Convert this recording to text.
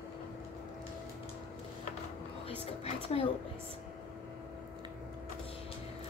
Always go back to my old ways.